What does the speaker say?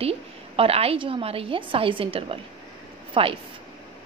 और आई जो हमारा ये है साइज इंटरवल 5।